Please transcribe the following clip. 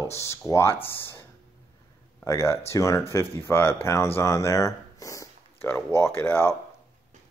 Squats. I got 255 pounds on there. Got to walk it out.